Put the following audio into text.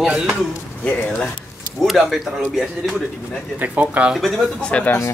Ya lu. Ya elah. Gue udah sampai terlalu biasa, jadi gue udah diemin aja. Take vokal. Tiba-tiba tuh gue setannya.